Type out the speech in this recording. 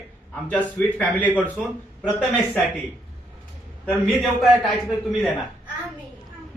आमच्या स्वीट फॅमिलीकडसून प्रथमेशसाठी. तर मी देऊ काय टायचं, तुम्ही देणार? आम्ही.